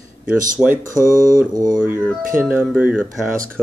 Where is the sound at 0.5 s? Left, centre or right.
Centre.